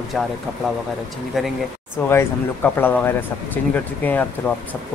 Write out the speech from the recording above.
जा रहे कपड़ा वगैरह चेंज करेंगे। सो गाइस हम लोग कपड़ा वगैरह सब चेंज कर चुके हैं। अब चलो आप सबको।